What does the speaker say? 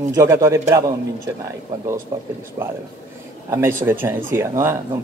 Un giocatore bravo non vince mai quando lo sport è di squadra, ammesso che ce ne siano, non